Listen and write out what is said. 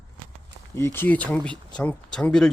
이 기계 장비를.